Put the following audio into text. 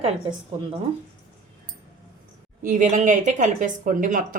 కలిపేసుకుందాం. ఈ విధంగా అయితే కలిపేసుకోండి మొత్తం.